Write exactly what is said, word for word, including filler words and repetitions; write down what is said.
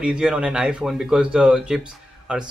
Easier on an iPhone because the chips are